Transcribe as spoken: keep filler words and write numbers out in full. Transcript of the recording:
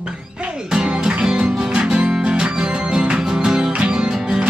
Hey!